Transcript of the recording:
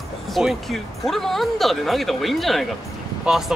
送球、これもアンダーで投げた方がいいんじゃないかっていう。ファースト。